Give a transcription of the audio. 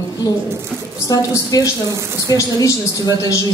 Ну, стать успешной личностью в этой жизни.